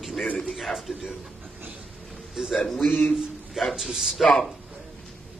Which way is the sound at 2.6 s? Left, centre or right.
Centre.